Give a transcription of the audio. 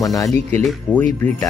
मनाली के लिए कोई भी।